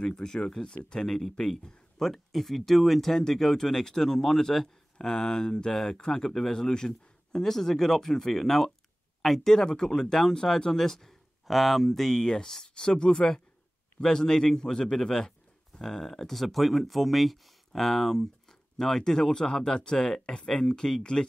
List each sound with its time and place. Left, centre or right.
0.0 s speech: centre